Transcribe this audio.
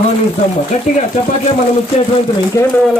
ఆహ్వానిస్తాము. గట్టిగా చప్పట్లే మనం ఇచ్చేటువంటి ఇంకేం.